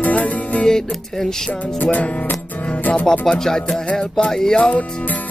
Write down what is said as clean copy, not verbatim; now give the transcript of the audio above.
Alleviate the tensions well. My papa tried to help I out.